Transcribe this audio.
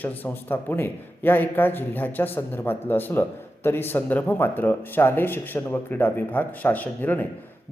संस्था, पुणे या एका जिल्ह्याच्या संदर्भातलं असलं तरी संदर्भ मात्र शालेय शिक्षण व क्रीडा विभाग, शासन निर्णय.